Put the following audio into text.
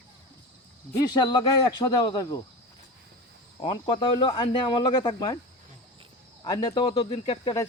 20-এর লগে 100 দেওয়া যাইব। অন কথা হইলো, আন্নে আমার লগে থাকবেন, আন্নে তো অতদিন কেটকেটাই।